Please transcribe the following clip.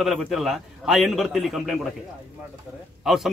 ಗೊತ್ತಿರಲ್ಲ. ಆ ಹೆಣ್ಣು ಬರ್ತಿಲ್ಲಿ ಕಂಪ್ಲೇಂಟ್ ಕೊಡೋಕ್ಕೆ. ಅವ್ರ.